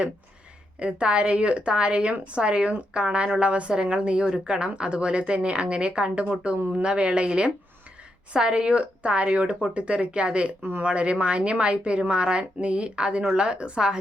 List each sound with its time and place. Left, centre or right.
0.8 s speech: right
10.6 s speech: right
10.8 s speech: right